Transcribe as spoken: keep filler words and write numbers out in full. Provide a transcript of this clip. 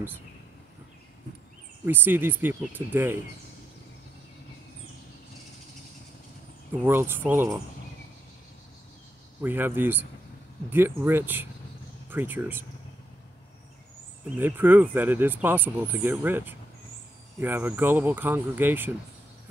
We see these people today. The world's full of them. We have these get rich preachers, and they prove that it is possible to get rich. You have a gullible congregation.